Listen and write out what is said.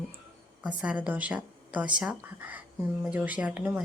Masala dosa ജോഷിയേട്ടനും.